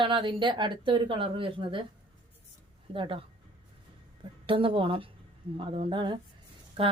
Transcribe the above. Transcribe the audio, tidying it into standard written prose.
ഇതാണ് അതിന്റെ അടുത്തൊരു കളർ വരുന്നത്. ഇതാട്ടോ, പെട്ടെന്ന് പോകണം, അതുകൊണ്ടാണ്.